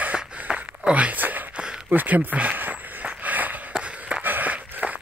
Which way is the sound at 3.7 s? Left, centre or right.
Right.